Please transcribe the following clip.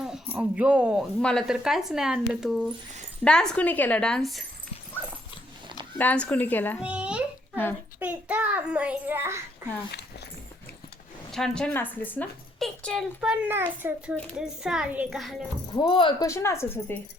यो, मला तर काहीच नाही आणलं तू. डान्स कुणी केला? डान्स, डान्स कुणी केला? मी. हां. पिता मैला. हां, छान छान नाचलीस ना? टीचर पण नाचत होते साडी घालून. हो, कशी नाचत होते?